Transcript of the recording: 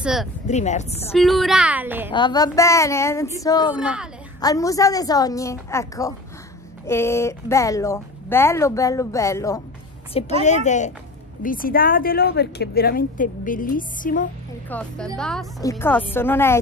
Dreamers. Plurale. Ah, va bene, insomma. Plurale. Al Museo dei Sogni, ecco. E bello, bello, bello, bello. Se potete visitatelo perché è veramente bellissimo. Il costo è basso. Il costo non è